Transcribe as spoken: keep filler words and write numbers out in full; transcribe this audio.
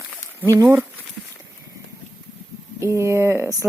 Мінор і.